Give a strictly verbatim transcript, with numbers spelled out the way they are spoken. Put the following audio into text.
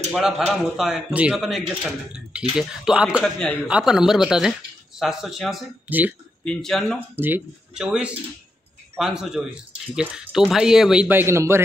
बड़ा फार्म होता है तो उसमें अपन एडजस्ट कर लेते हैं। ठीक है, तो आपका आपका नंबर बता दें। सात सौ छियासी जी पंचानवे जी चौबीस पाँच सौ चौबीस। ठीक है, तो भाई ये वहीद भाई के नंबर है।